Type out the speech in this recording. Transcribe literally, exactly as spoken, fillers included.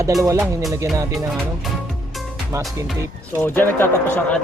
Dalawa lang yung nilagyan natin ng ano, masking tape. So dyan nagtatapos ang ating